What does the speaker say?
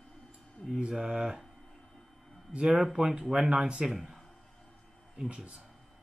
Is 0.197 inches.